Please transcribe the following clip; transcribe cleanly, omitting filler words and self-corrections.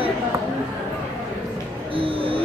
E.